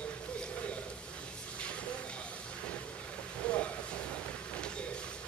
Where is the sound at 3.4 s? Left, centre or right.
Left.